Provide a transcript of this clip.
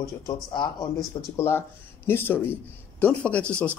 What your thoughts are on this particular news story. Don't forget to subscribe.